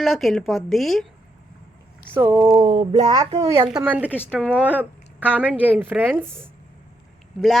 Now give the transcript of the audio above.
లోకి వెళ్ళిపోద్ది. So black ఎంతమందికి ఇష్టమో కామెంట్ చేయండి ఫ్రెండ్స్. బ్లాక్.